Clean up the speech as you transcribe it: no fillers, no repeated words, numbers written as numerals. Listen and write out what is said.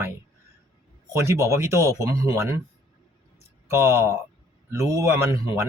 คนที่บอกว่าพี่โต้ผมหวน ก็ รู้ว่ามันหวน